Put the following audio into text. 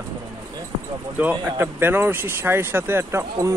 তো একটা বেনারসি শাড়ির সাথে একটা।